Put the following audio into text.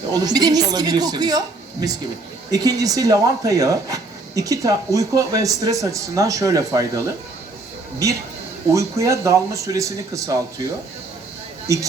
Oluşturmuş Bir de mis gibi olabilirsiniz. kokuyor. Mis gibi. İkincisi lavanta yağı. Uyku ve stres açısından şöyle faydalı. Bir, uykuya dalma süresini kısaltıyor. İki,